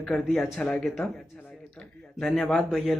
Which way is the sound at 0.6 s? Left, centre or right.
Left.